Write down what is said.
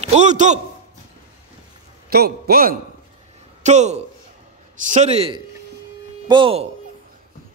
오, 톱! 톱, 1, 2, 3, 4.